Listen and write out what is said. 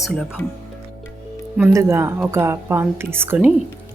సులభం. ముందుగా ఒక పాన్ తీసుకొని.